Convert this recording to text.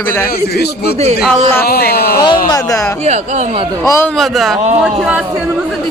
Bir de. Hiç mutlu değil. Allah seni. Olmadı. Yok, olmadı. Olmadı. Motivasyonumuzu.